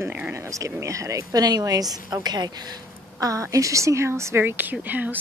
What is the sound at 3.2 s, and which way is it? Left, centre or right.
A woman's voice, right.